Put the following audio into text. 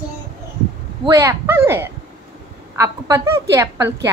वो एप्पल है। आपको पता है कि एप्पल क्या?